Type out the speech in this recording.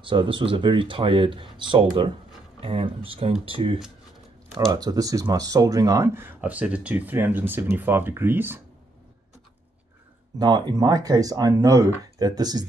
So this was a very tired solder, and I'm just going to, all right, so this is my soldering iron. I've set it to 375 degrees. Now, in my case, I know that this is